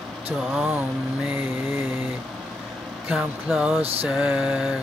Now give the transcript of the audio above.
To own me. Come closer.